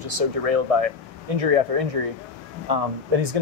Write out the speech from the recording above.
Just so derailed by injury after injury. And he's going